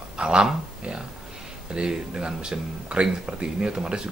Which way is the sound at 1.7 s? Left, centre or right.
Right.